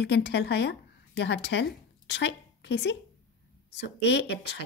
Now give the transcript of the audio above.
Hvilken tal har jeg? Jeg har tal 3, kan I se? Så A er 3.